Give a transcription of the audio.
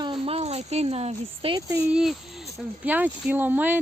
Мала йти навістити її 5 кілометрів.